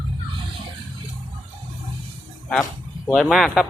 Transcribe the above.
ครับ สวยมากครับ